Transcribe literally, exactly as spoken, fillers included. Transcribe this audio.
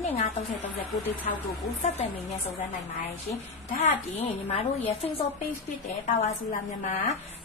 နှစ် ငါး သုံး သုံး ကိုး တစ် ခြောက်တို့ကိုဆက်သွယ်မေးမြန်းစုံစမ်းနိုင်ပါတယ်ရှင်။ဒါအပြင်ညီမတို့ရဲ့ Facebook page ဖြစ်တဲ့ Power Solar မြန်မာ။